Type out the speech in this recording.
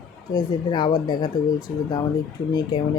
তো এদের আবার দেখাতে বলছিল, তো আমাদের একটু নিয়ে ক্যামেরা।